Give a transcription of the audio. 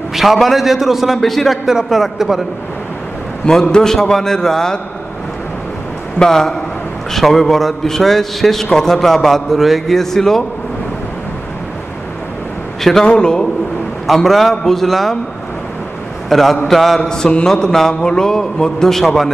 শাবানে যেহেতু রসুলাম বেশি রাখতেন, আপনারা রাখতে পারেন। মধ্য শাবানের রাত বা শবে বরাত বিষয়ে শেষ কথাটা বাদ রয়ে গিয়েছিল, সেটা হলো আমরা বুঝলাম রাতটার সুন্নত নাম হলো মধ্য শাবানের।